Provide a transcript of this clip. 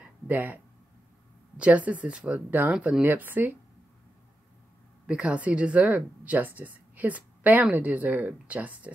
That justice is done for Nipsey because he deserved justice. His family deserved justice.